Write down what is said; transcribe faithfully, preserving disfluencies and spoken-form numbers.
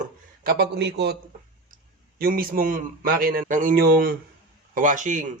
Kapag umikot yung mismong makina ng inyong washing.